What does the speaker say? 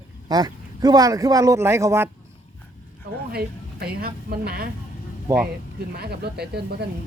ฮะคือว่ารถไหลเข้าวัด เอาให้ไปครับมันหมา บ่ ไปขึ้นหมากับรถไตเติ้ลเพราะท่าน